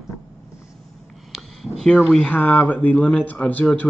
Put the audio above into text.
Here we have the limit of 0 to